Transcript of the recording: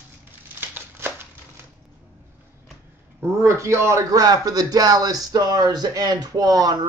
Rookie autograph for the Dallas Stars, Antoine